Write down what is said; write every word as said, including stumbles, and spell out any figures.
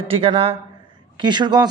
ঠিকানা কিশোরগঞ্জ।